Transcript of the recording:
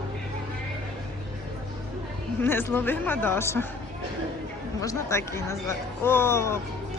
Незловима Даша. Можна так її назвати. О,